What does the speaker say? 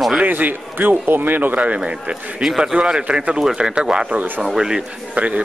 Lesi più o meno gravemente, in particolare il 32 e il 34, che sono quelli